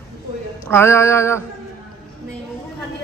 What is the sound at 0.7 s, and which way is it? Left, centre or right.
Speech, centre.